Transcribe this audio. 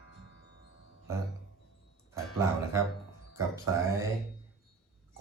นะ สายเปล่านะครับ กับสาย